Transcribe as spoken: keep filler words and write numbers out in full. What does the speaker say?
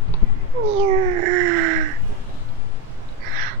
Yeah.